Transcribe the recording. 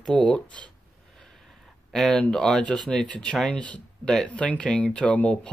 Thoughts, and I just need to change that thinking to a more